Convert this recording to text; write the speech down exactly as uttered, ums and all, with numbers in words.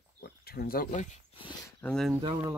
what it turns out like. And then down along.